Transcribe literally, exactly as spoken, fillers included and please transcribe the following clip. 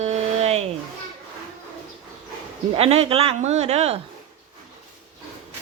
ย อันนี้ก็ล้างมือเด้อ